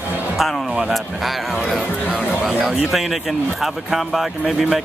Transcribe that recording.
I don't know what happened. I don't know. I don't know about that. You think they can have a comeback and maybe make